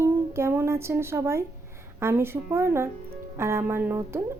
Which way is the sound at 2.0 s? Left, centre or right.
Right.